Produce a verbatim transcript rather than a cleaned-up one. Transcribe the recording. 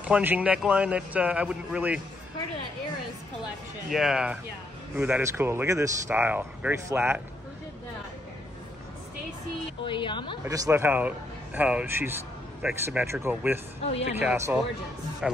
Plunging neckline that uh, I wouldn't really... Part of that Eras collection. Yeah. Yeah. Ooh, that is cool. Look at this style. Very flat. Who did that? Stacy Oyama? I just love how, how she's like symmetrical with the oh, yeah, no, castle. Gorgeous. I